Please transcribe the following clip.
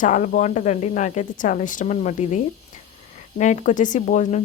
చాలా బాగుంటుందండి, నాకైతే చాలా ఇష్టం అనమాట ఇది. నైట్కి వచ్చేసి భోజనం.